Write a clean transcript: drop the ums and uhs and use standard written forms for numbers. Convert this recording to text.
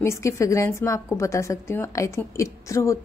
मैं इसकी फ्रेग्रेंस में आपको बता सकती हूँ, I think इत्र होता।